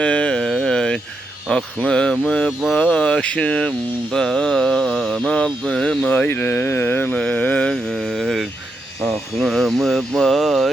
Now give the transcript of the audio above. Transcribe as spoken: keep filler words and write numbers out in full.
Aklımı başımdan aldın ayrılık. Aklımı başımdan.